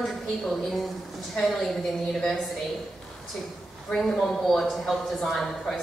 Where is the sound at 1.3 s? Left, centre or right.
Centre.